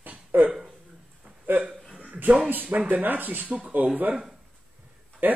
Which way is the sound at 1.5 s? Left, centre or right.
Right.